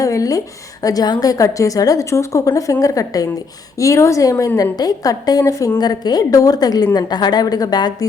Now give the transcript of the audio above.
వెళ్ళి జాంకాయ కట్ చేశాడు. అది చూసుకోకుండా ఫింగర్ కట్ అయింది. ఈ రోజు ఏమైందంటే కట్ అయిన ఫింగర్కే డోర్ తగిలిందంట. హడావిడిగా బ్యాగ్.